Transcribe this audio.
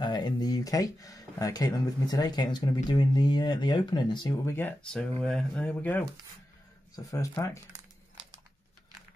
In the UK. Caitlin with me today. Caitlin's going to be doing the opening and see what we get. So there we go. So first pack.